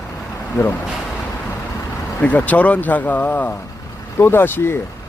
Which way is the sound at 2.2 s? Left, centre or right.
Centre.